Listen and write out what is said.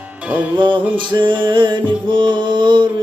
Allah'ım seni koru.